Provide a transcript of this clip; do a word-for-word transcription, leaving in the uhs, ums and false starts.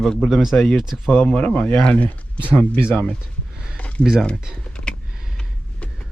Bak burada mesela yırtık falan var ama yani bir zahmet. Bir zahmet.